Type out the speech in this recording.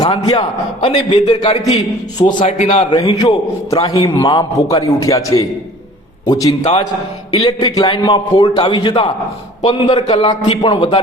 ધાંધિયા અને બેદરકારીથી સોસાયટીના રહીશો ત્રાહિમામ પુકારી ઉઠ્યા છે. ઓચિંતા જ ઇલેક્ટ્રિક લાઇનમાં ફોલ્ટ આવી જતા 15 કલાકથી પણ વધારે.